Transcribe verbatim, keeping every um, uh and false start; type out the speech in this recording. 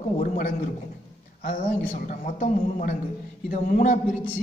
ஒரு மடங்கு இருக்கும். அதை தான் இங்கே சொல்கிறேன், மொத்தம் மூணு மடங்கு. இதை மூணாக பிரித்து.